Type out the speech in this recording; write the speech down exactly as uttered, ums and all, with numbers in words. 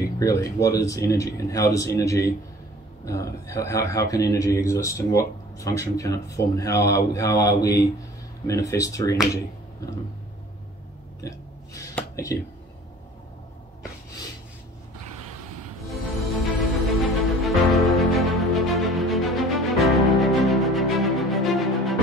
Really? What is energy, and how does energy, uh, how, how, how can energy exist, and what function can it perform, and how are, how are we manifest through energy? Um, yeah, thank you.